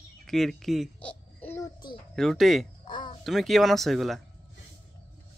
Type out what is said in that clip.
কি কি? রুটি। রুটি? তুমি কি বানাচ্ছ এগুলা?